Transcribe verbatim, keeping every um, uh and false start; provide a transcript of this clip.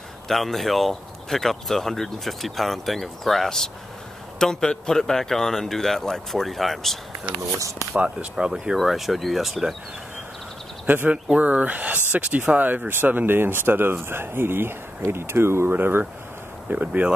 Down the hill, pick up the hundred fifty pound thing of grass, dump it, put it back on, and do that like forty times. And the worst spot is probably here where I showed you yesterday. If it were sixty-five or seventy instead of eighty, eighty-two or whatever, it would be a lot.